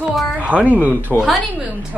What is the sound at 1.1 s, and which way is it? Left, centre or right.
Speech, centre.